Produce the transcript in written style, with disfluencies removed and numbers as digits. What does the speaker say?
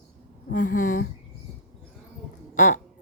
Угу. А.